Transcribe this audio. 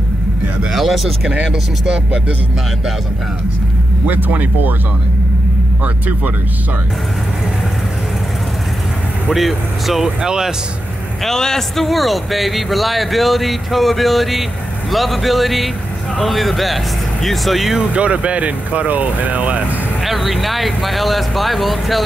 Yeah, the LSs can handle some stuff, but this is 9,000 pounds with 24s on it. Or 2-footers, sorry. What do you, so LS? LS the world, baby. Reliability, towability, lovability, only the best. So you go to bed and cuddle an LS? Every night, my LS Bible telling